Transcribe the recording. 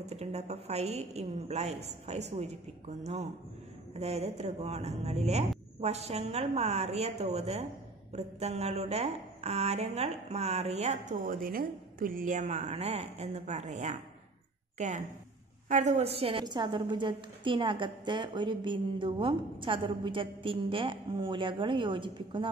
കൊടുത്തിട്ടുണ്ട്. അപ്പോൾ 5 ഇംപ്ലൈസ്, 5 സൂചിപ്പിക്കുന്നു. അതായത് ത്രികോണങ്ങളിലെ വശങ്ങൾ മാറിയ തോത് വൃത്തങ്ങളുടെ ആരങ്ങൾ മാറിയ തോതിന് തുല്യമാണ് എന്ന് പറയാം. ഓക്കെ, അടുത്ത ക്വസ്റ്റ്യൻ. ചതുർഭുജത്തിനകത്ത് ഒരു ബിന്ദുവും ചതുർഭുജത്തിന്റെ മൂലകളും യോജിപ്പിക്കുന്ന.